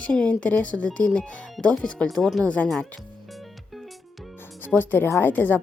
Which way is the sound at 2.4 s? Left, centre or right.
Left.